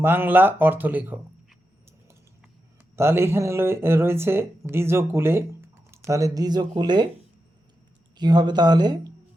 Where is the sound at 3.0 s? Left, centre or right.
Centre.